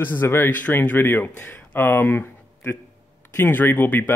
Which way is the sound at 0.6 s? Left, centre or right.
Left.